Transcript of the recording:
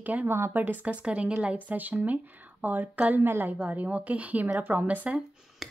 है, वहाँ पर डिस्कस करेंगे लाइव सेशन में। और कल मैं लाइव आ रही हूँ, ओके, ये मेरा प्रॉमिस है।